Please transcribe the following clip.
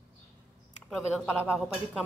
Aproveitando para lavar a roupa de cama.